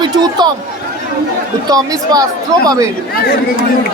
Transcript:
Uttam, Uttam miss pass, throw পাবে।